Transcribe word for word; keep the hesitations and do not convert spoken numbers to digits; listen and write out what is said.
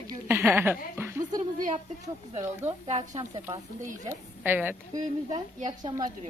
Mısırımızı yaptık, çok güzel oldu. Ve akşam sefasında yiyeceğiz. Evet. Köyümüzden iyi akşamlar diliyorum.